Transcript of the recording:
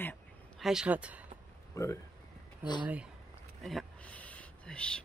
Ja. Hi schat. Hoi. Hoi. Ja. Dus.